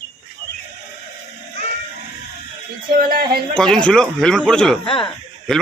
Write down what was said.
কজন ছিল? হেলমেট পরেছিল? হ্যাঁ।